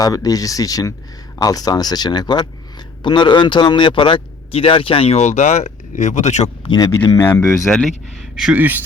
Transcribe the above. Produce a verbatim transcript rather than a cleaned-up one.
Sabitleyicisi için altı tane seçenek var. Bunları ön tanımlı yaparak giderken yolda, e, bu da çok yine bilinmeyen bir özellik. Şu üst.